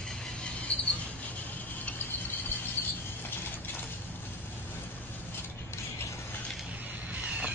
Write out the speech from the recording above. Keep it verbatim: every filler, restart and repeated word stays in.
(no speech)